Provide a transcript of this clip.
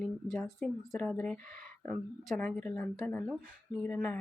ಜಾಸ್ತಿ ಮೊಸರಾದರೆ ಚೆನ್ನಾಗಿರಲ್ಲ ಅಂತ ನಾನು ನೀರನ್ನು.